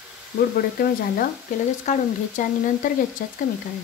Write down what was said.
बुडबुडे कमी झालं की लगेच काढून घ्यायचे आणि नंतर गॅसच्याच कमी करायचं.